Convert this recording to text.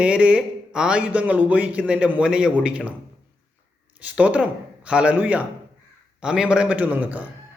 നേരെ ആയുധങ്ങൾ ഉപയോഗിക്കുന്നതിന്റെ മൊനയെ ഒടിക്കണം. സ്തോത്രം, ഹല്ലേലൂയ. ആമേൻ പറയാൻ പറ്റുമോ നിങ്ങൾക്ക്?